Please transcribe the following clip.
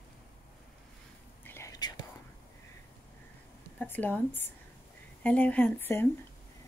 Hello, Trouble. That's Lance. Hello, handsome.